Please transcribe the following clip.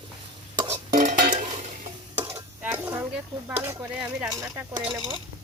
একসঙ্গে খুব ভালো করে আমি রান্নাটা করে নেব।